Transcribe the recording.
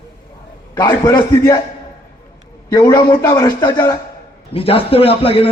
काय परिस्थिती आहे, केवढा मोठा भ्रष्टाचार आहे. मी जास्त वेळ आपला घेणार.